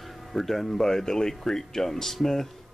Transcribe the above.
Were done by the late great John Smith.